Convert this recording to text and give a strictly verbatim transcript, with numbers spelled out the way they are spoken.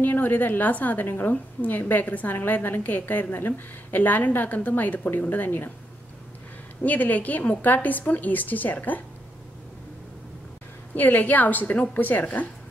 തന്നെയാണ് ഒരുവിധം എല്ലാ സാധനങ്ങളും, ബേക്കറി സാധനങ്ങളായിരുന്നാലും കേക്കായിരുന്നാലും എല്ലാം ഉണ്ടാക്കുന്നത് മൈദപ്പൊടി കൊണ്ട് തന്നെയാണ്. ഇനി ഇതിലേക്ക് മുക്കാൽ ടീസ്പൂൺ ഈസ്റ്റ് ചേർക്കുക. ഇനി ഇതിലേക്ക് ആവശ്യത്തിന് ഉപ്പ് ചേർക്കുക.